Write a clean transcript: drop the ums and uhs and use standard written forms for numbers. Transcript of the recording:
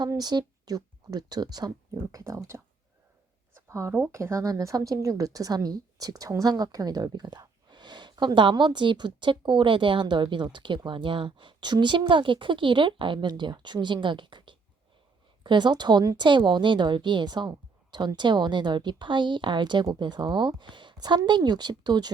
36 루트 3 이렇게 나오죠. 그래서 바로 계산하면 36 루트 3이 즉 정삼각형의 넓이가 나와. 그럼 나머지 부채꼴에 대한 넓이는 어떻게 구하냐? 중심각의 크기를 알면 돼요. 중심각의 크기. 그래서 전체 원의 넓이에서 전체 원의 넓이 파이 r제곱에서 360도.